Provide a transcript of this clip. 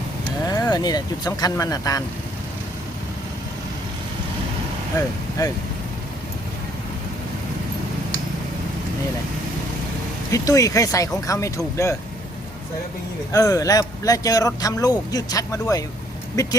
เออ นี่แหละจุดสำคัญมันนะตาล เออ เออ นี่แหละ พี่ตุ้ยเคยใส่ของเขาไม่ถูกเด้อ ใส่แล้วเป็นงี้เลย เออ แล้วเจอรถทำลูกยืดชักมาด้วย บิดที